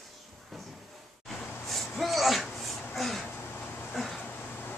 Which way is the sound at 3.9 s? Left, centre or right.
Centre.